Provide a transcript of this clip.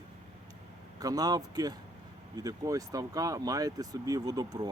канавки, від якогось ставка маєте собі водопровід.